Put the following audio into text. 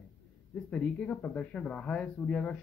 जिस तरीके का प्रदर्शन रहा है सूर्या का।